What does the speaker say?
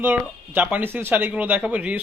সুন্দর জাপানি সিল্ক শাড়িগুলো দেখাবো।